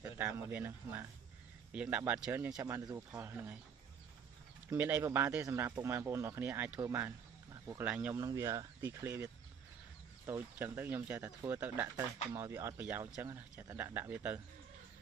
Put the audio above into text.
ទៅតាមមកវាហ្នឹងបាទយើងដាក់បាតច្រើនយើងចាប់បានទទួលផលហ្នឹងហើយមានអីពិបាកទេសម្រាប់ពុកម៉ែបងប្អូនទាំងគ្នាអាចធ្វើបានបាទព្រោះកន្លែងខ្ញុំហ្នឹងវាទីឃ្លាវាតូចចឹងទៅខ្ញុំចេះតែធ្វើទៅដាក់ទៅកុំឲ្យវាអត់ប្រយោជន៍ចឹងណាចេះតែដាក់វាទៅ។